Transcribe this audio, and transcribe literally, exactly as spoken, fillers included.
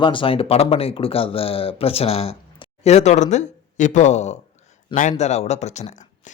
Advance வாங்கிட்டு படம் பண்ணி கொடுக்காத பிரச்சனை. இதை தொடர்ந்து இப்போது நயன்தாராவோட பிரச்சனை.